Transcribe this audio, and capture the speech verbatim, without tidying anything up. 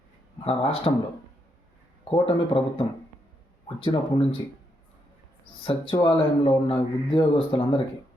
మన రాష్ట్రంలో కూటమి ప్రభుత్వం వచ్చినప్పటి నుంచి సచివాలయంలో ఉన్న ఉద్యోగస్తులందరికీ.